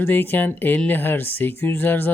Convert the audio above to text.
1'deyken 50 Hz 800 Hz.